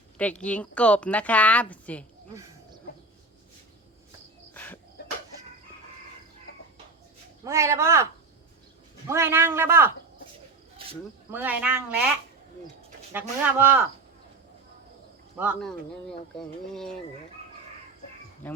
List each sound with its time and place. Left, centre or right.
0.2 s speech: centre
4.5 s cricket: centre
5.0 s a sound: left
7.4 s a man's voice: centre
9.0 s a man's voice: centre
13.1 s speech: centre
15.4 s speech: centre
18.4 s speech: centre